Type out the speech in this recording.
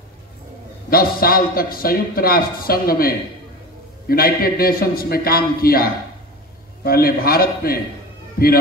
10 साल तक संयुक्त राष्ट्र संघ में, यूनाइटेड नेशंस में काम किया, पहले भारत में, फिर।